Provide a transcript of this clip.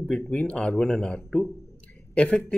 Between R1 and R2. Effectively.